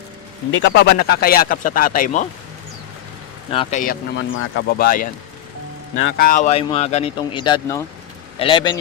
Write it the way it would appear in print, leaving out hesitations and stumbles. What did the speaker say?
Hindi ka pa ba nakakayakap sa tatay mo? Nakakaiyak naman, mga kababayan. Nakakaawa yung mga ganitong edad, no? 11.